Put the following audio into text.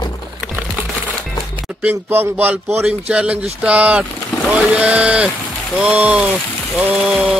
Ping pong ball pouring challenge start. Oh yeah, oh oh.